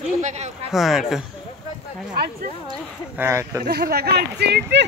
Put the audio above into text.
Hai că. Hai că.